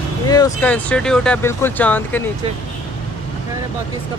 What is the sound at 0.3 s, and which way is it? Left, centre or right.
Speech, centre.